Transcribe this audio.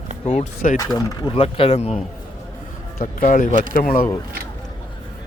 Fruits item, ഉരുളക്കിഴങ്ങ്, തക്കാളി, പച്ചമുളക്.